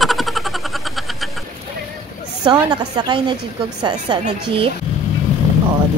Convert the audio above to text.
So, nakasakay na jud kog sa na jeep. Oh, di.